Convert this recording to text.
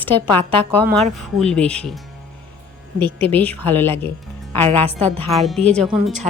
পাতা কম আর ফুল বেশি, দেখতে বেশ ভালো লাগে। আর রাস্তার ধার দিয়ে যখন